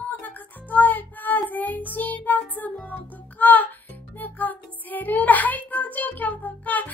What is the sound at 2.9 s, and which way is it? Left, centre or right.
Music, left.